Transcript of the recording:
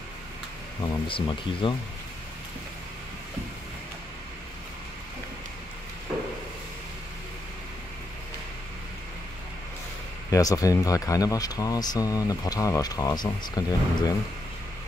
Machen wir ein bisschen Markise. Ja, ist auf jeden Fall keine Waschstraße, eine Portalwaschstraße. Das könnt ihr hinten sehen.